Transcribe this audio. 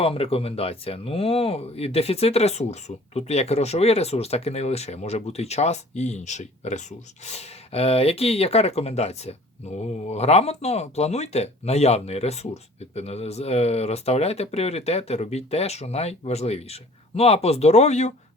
Вам рекомендація? Ну, і дефіцит ресурсу. Тут як грошовий ресурс, так і не лише. Може бути і час, і інший ресурс. Яка рекомендація? Ну, грамотно плануйте наявний ресурс. Відповідно, розставляйте пріоритети, робіть те, що найважливіше. Ну, а по здоров'ю.